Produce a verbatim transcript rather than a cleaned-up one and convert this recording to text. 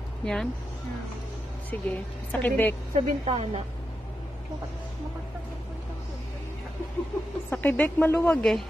Yan? Sige. Sa Quebec. Sa bintana. Sa Quebec maluwag eh.